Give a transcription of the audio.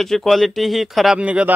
त्याची क्वालिटी ही खराब निघत.